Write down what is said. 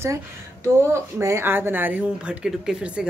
है। तो मैं आज बना रही हूँ भटके डुबके फिर से।